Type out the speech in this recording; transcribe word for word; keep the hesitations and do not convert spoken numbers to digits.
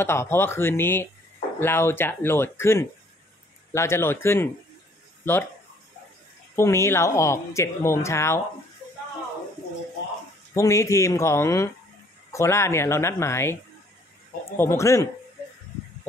ต่อเพราะว่าคืนนี้เราจะโหลดขึ้น เราจะโหลดขึ้น รถ พรุ่งนี้เราออกเจ็ดโมงเช้า พรุ่งนี้ทีมของ โคราชเนี่ยเรานัดหมาย หกโมงครึ่ง